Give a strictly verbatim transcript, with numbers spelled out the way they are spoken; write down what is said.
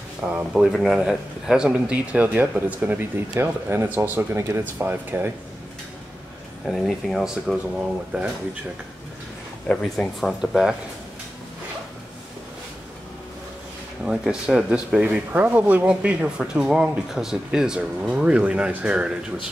Um, believe it or not, it hasn't been detailed yet, but it's gonna be detailed, and it's also gonna get its five K. And anything else that goes along with that. We check everything front to back. And like I said, this baby probably won't be here for too long because it is a really nice Heritage with